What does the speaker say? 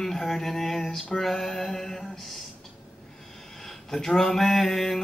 Heard in his breast, the drumming.